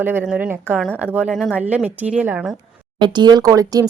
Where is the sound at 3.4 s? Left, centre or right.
Right.